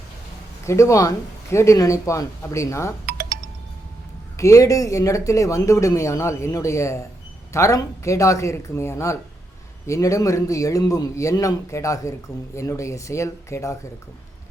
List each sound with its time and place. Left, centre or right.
0.6 s speech: left
4.4 s a man's voice: left